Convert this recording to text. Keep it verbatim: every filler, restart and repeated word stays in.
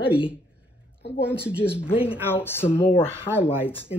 Ready, I'm going to just bring out some more highlights in